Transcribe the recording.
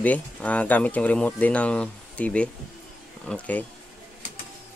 Gamit yung remote din ng TV. Okay.